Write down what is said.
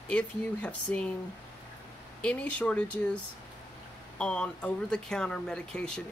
If you have seen any shortages on over-the-counter medication.